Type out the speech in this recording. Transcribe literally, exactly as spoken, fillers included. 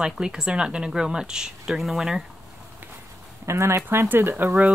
Likely, because they're not going to grow much during the winter. And then I planted a row.